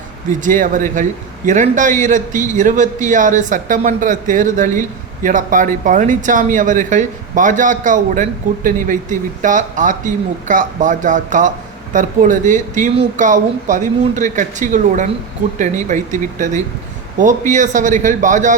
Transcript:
விஜய் அவர்கள் 2026 சட்டமன்ற தேர்தலில் எடப்பாடி பழனிசாமி அவர்கள் பாஜகவுடன் கூட்டணி வைத்து விட்டார். அதிமுக பாஜக தற்பொழுது திமுகவும் 13 கட்சிகளுடன் கூட்டணி வைத்துவிட்டது. ஓபிஎஸ் அவர்கள் பாஜக.